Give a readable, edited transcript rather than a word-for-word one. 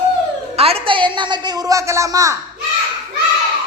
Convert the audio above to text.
அடுத்த எண் அமைப்பை உருவாக்கலாமா?